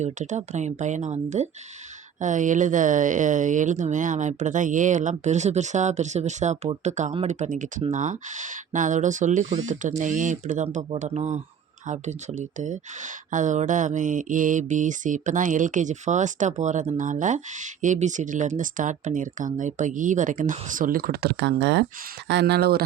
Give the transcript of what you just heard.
விட்டுட்டு அப்புறம் என் பையனை வந்து எழுதுவேன். அவன் இப்படி தான் ஏ எல்லாம் பெருசு பெருசாக பெருசு பெருசாக போட்டு காமெடி பண்ணிக்கிட்டு இருந்தான். நான் அதோட சொல்லி கொடுத்துட்டு இருந்தேன், ஏன் இப்படி தான்ப்பா போடணும் அப்படின்னு சொல்லிட்டு. அதோட அவன் ஏபிசி இப்போ தான் எல்கேஜி ஃபர்ஸ்ட்டாக போகிறதுனால ஏபிசிடிலேருந்து ஸ்டார்ட் பண்ணியிருக்காங்க. இப்போ இ வரைக்கும் தான் சொல்லி கொடுத்துருக்காங்க. அதனால் ஒரு.